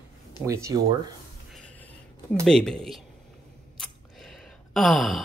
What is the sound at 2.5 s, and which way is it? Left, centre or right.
Speech, centre.